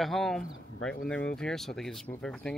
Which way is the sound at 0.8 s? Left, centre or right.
Centre.